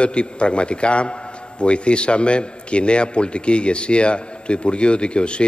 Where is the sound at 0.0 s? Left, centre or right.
Left.